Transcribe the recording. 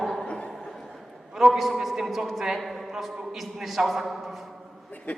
Robi sobie z tym, co chce, po prostu istny szał zakupów.